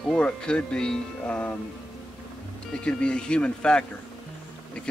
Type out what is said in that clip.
Or it could be a human factor. It